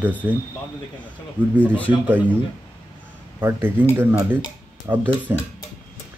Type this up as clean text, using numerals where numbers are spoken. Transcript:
The same will be received by you for taking the knowledge of the same.